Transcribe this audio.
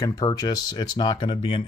purchase. It's not going to be an